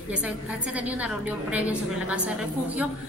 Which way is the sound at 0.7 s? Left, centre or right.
Centre.